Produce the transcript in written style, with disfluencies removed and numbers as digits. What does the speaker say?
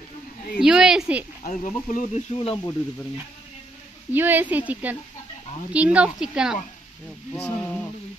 USA. அதுக்கு ரொம்ப குளிர்ந்து ஷூலாம் போட்டுருது பாருங்க. USA chicken, king of சிக்கனா.